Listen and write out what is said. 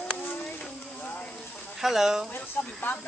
Hello. Welcome back.